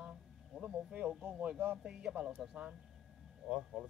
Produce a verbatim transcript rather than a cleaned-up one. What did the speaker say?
我都冇飛好高，我而家飛一百六十三。我我都。